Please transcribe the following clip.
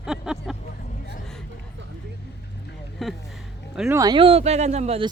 얼른 와요, 빨간 잠바 아저씨.